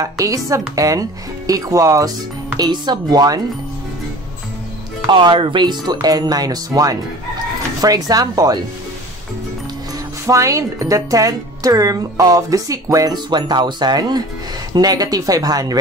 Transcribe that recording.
A sub n equals A sub 1 r raised to n minus 1. For example, find the 10th term of the sequence 1000, negative 500,